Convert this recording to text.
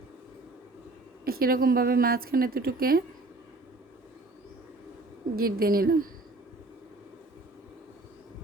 একই রকমভাবে মাঝখানে দুটোকে গিট দিয়ে নিলাম।